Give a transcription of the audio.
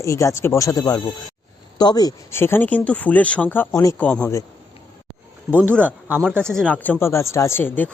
এই গাছকে বসাতে পারবো, তবে সেখানে কিন্তু ফুলের সংখ্যা অনেক কম হবে। বন্ধুরা, আমার কাছে যে নাগচম্পা গাছটা আছে দেখুন।